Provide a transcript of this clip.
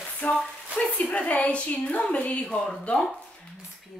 Questi proteici non me li ricordo.